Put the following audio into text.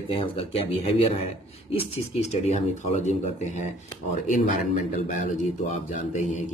हैं, उसका क्या बिहेवियर है, इस चीज की स्टडी हम इथोलॉजी में करते हैं। और इन्वायरमेंटल बायोलॉजी तो आप जानते ही हैं कि।